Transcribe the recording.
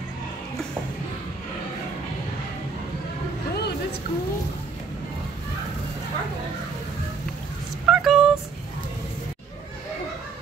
Oh, that's cool. Sparkles. Sparkles!